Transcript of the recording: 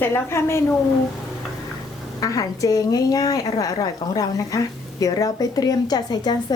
เสร็จแล้วค่ะเมนู อาหารเจง่ายๆ อร่อยๆของเรานะคะ เดี๋ยวเราไปเตรียมจัดใส่จานเสิร์ฟ